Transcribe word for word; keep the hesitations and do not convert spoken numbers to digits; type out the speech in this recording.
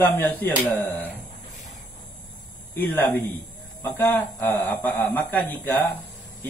Lam yasil illa bihi. Maka uh, apa uh, maka jika.